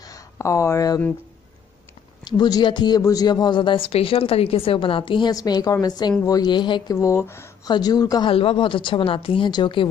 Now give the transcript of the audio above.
और भुजिया थी, ये भुजिया बहुत ज़्यादा स्पेशल तरीके से वो बनाती हैं। इसमें एक और मिसिंग वो ये है कि वो खजूर का हलवा बहुत अच्छा बनाती हैं, जो कि।